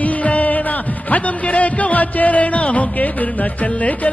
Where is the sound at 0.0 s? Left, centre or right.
Left.